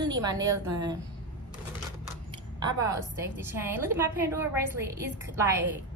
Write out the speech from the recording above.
I need my nails done. I bought a safety chain. Look at my Pandora bracelet. It's like,